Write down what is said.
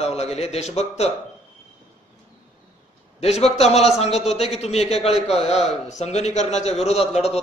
लागेल. हे देशभक्त देशभक्त आम्हाला सांगत होते की तुम्ही एकेकाळी या संगणीकरणाच्या विरोधात लढत होता.